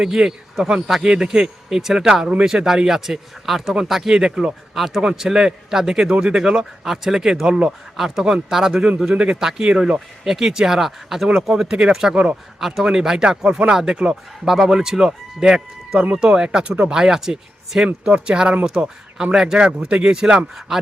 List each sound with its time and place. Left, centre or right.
0.0 s speech: centre
4.7 s a man's voice: centre
9.1 s speech: right
9.4 s speech: centre
10.2 s speech: centre
12.5 s speech: centre
17.8 s speech: centre